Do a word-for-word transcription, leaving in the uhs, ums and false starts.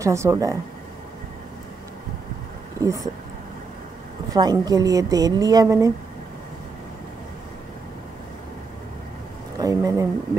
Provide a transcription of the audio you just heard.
मीठा सोडा है। इस फ्राइंग के लिए तेल लिया मैंने और मैंने।